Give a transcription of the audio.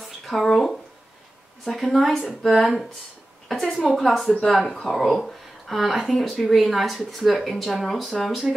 Coral. It's like a nice burnt, I'd say it's more classed as a burnt coral, and I think it would be really nice with this look in general. So I'm just going to